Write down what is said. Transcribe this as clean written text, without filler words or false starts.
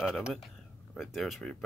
Side of it. Right there is where your